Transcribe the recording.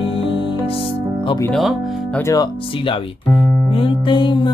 ဟုတ်ပြီနော်။နောက်ကျတော့ C လာပြီ။မင်းသိမ